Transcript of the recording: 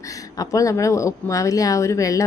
അപ്പോൾ നമ്മുടെ ഉപ്പുമാവിലെ ആ ഒരു വെള്ളം.